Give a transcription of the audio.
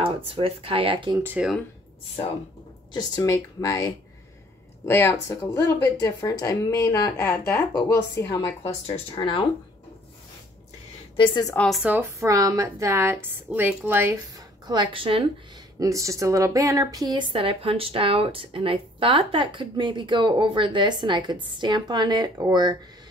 With kayaking too. So just to make my layouts look a little bit different, I may not add that, but we'll see how my clusters turn out. This is also from that Lake Life collection, and it's just a little banner piece that I punched out, and I thought that could maybe go over this and I could stamp on it or